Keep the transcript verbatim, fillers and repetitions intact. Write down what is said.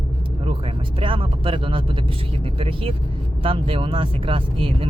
Рухаємось прямо, попереду у нас буде пішохідний перехід, там, де у нас якраз і немає.